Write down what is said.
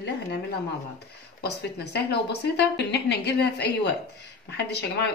الله هنعملها مع بعض. وصفتنا سهلة وبسيطة ان إحنا نجيبها في اي وقت، محدش يا جماعة.